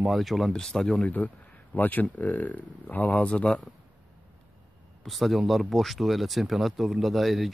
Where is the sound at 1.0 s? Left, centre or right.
Left.